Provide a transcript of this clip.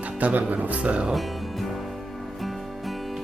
답답한 건 없어요.